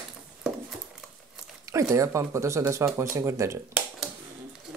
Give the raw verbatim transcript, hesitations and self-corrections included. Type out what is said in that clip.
Uite, eu am putut să o desfac cu un singur deget.